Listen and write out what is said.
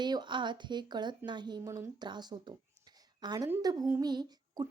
देव आत हे कळत नाही म्हणून त्रास होतो. आनंदभूमी. कुठे?